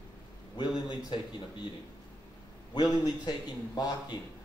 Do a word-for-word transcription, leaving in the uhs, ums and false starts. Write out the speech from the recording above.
Willingly taking a beating, willingly taking mocking.